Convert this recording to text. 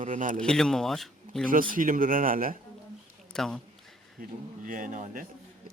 Renale. Hilumu var. Hilum. Şurası hilum renale. Tamam. Hilum lienale.